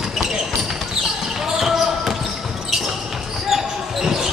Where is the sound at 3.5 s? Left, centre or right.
Centre.